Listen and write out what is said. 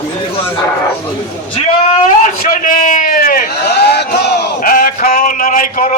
জিয়ার সৈনিক, এক হও, লড়াই করো।